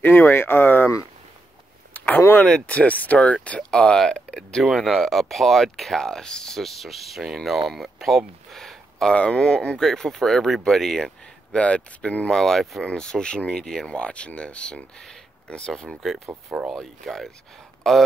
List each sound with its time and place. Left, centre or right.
0.0 s speech: left
2.6 s speech: left; by 8.2 s centre
8.5 s a sound: centre
9.1 s speech: left
9.8 s speech: centre
11.5 s speech: left
12.3 s speech: centre
15.7 s speech: centre